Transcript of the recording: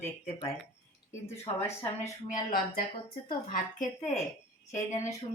দেখতে পায়, কিন্তু সবার সামনে সুমি আর লজ্জা করছে তো ভাত খেতে, সেই জন্য সুমি।